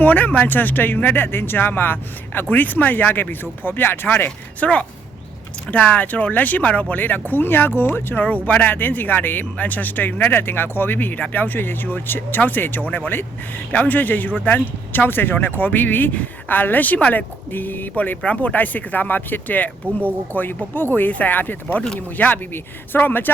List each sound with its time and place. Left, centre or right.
0.0 s speech: left
8.1 s speech: left